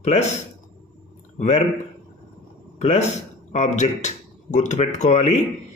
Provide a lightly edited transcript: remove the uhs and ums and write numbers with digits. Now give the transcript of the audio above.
Plus verb plus object గుర్తుపెట్టుకోవాలి.